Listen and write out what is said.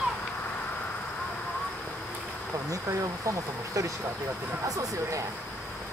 多分2階はそもそも1人しかあてがってない。あ、そうですよね。